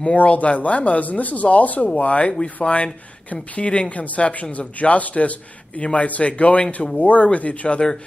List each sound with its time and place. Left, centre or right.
0.1 s speech: left
4.0 s speech: left